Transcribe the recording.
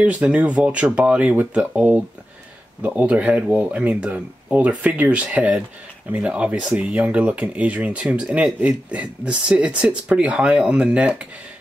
Here's the new Vulture body with the older head. Well, I mean the older figure's head. I mean, obviously younger looking Adrian Toomes, and it sits pretty high on the neck.